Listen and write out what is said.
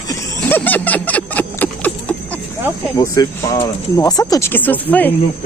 Você para. Nossa, Tuti, que susto foi?